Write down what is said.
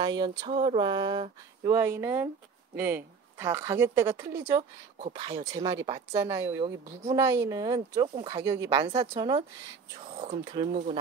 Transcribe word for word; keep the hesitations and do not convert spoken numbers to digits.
라이언 철화. 요 아이는 네, 다 가격대가 틀리죠? 그거 봐요. 제 말이 맞잖아요. 여기 묵은 아이는 조금 가격이 만 사천 원, 조금 덜 묵은.